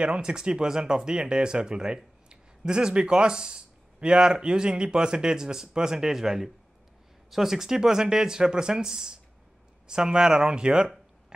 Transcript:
Around 60% of the entire circle, right? This is because we are using the percentage value. So 60% represents somewhere around here.